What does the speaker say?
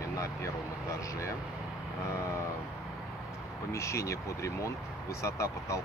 На первом этаже. Помещение под ремонт, высота потолка.